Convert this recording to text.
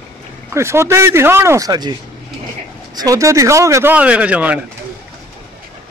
कोई सौदे भी दिखाओ ना उस्ताद जी, सौदे दिखाओगे तो आवेगा जमाना।